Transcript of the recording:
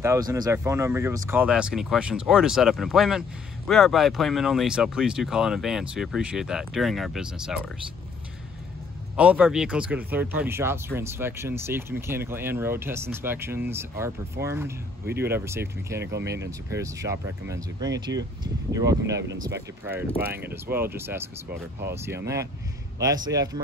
Thousand is our phone number. Give us a call to ask any questions or to set up an appointment. We are by appointment only, so please do call in advance. We appreciate that during our business hours. All of our vehicles go to third-party shops for inspection. Safety, mechanical, and road test inspections are performed. We do whatever safety, mechanical, and maintenance repairs the shop recommends we bring it to you. You're welcome to have it inspected prior to buying it as well. Just ask us about our policy on that. Lastly, aftermarket